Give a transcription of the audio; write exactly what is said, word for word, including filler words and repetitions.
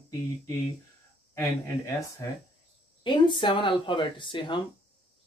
T T N and S है। In seven alphabet से हम।